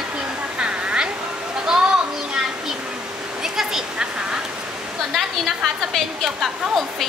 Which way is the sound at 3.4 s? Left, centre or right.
Centre.